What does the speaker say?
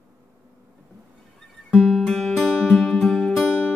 (no speech)